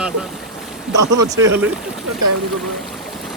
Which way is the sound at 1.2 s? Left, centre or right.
Centre.